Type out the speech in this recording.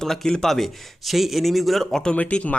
তোমরা কিল পাবে সেই এনিমিগুলোর অটোমেটিক।